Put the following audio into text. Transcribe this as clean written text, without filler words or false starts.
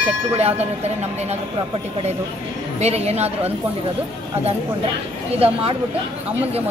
ಶತ್ರುಗಳು ಯಾವ ಥರ ಇರ್ತಾರೆ, ನಮ್ದು ಏನಾದರೂ ಪ್ರಾಪರ್ಟಿ ಕಡೆದು ಬೇರೆ ಏನಾದರೂ ಅಂದ್ಕೊಂಡಿರೋದು ಅದು ಅಂದ್ಕೊಂಡ್ರೆ ಇದು ಮಾಡಿಬಿಟ್ಟು ಅಮ್ಮನಿಗೆ.